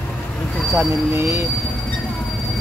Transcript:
YouTube channel ni.